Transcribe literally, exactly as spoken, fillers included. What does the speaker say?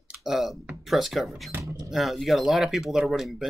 um, press coverage. Now, you got a lot of people that are running bench.